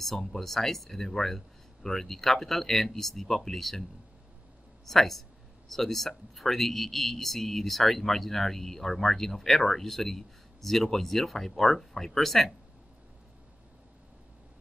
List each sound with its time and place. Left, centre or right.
0.0 s speech: centre
4.8 s speech: centre